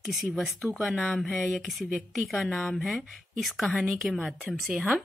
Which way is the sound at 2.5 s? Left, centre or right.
Centre.